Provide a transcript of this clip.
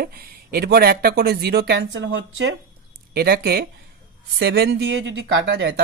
এরপর একটা করে 0 ক্যান্সেল হচ্ছে, এটাকে 7 দিয়ে যদি কাটা যায়।